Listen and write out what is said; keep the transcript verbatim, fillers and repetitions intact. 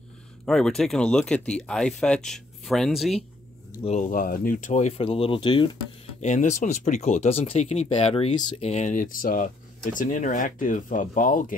All right, we're taking a look at the iFetch Frenzy, little uh, new toy for the little dude. And this one is pretty cool. It doesn't take any batteries, and it's uh, it's an interactive uh, ball game.